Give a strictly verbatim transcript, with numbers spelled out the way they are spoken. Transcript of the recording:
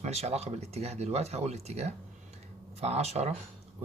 ماليش علاقة بالاتجاه دلوقتي، هقول الاتجاه، في عشرة.